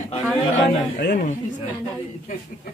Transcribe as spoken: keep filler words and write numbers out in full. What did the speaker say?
Anay, anay. Ayan oh.